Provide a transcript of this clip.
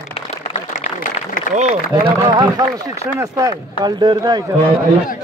هر خلشی چن استای کل دردای.